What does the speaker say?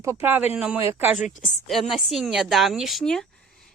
По-правильному, як кажуть, насіння давнішнє.